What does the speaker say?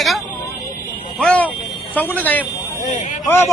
का? हो चौगुले साहेब, हो.